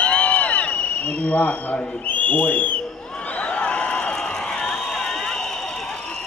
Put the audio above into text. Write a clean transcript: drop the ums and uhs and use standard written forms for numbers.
ไม่ได้ว่าใครโว้ย